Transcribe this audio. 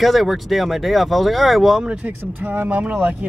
Because I worked today on my day off, I was like, all right, well, I'm going to take some time. I'm going to